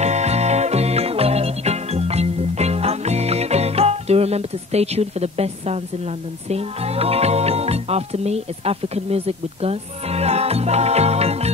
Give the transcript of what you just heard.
Do remember to stay tuned for the best sounds in London scene. After me is African music with Gus.